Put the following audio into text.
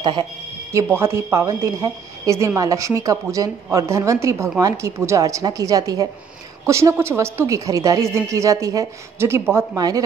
है। ये बहुत ही पावन दिन है। इस दिन माँ लक्ष्मी का पूजन और धन्वंतरी भगवान की पूजा अर्चना की जाती है। कुछ न कुछ वस्तु की खरीदारी इस दिन की जाती है जो कि बहुत मायने।